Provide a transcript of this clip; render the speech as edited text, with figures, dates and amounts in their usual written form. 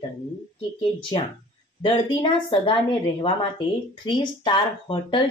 કે જ્યાં દર્દીના સગાને રહેવા માટે 3 સ્ટાર હોટલ.